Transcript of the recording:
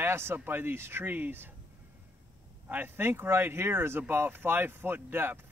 Grass up by these trees. I think right here is about 5 foot depth.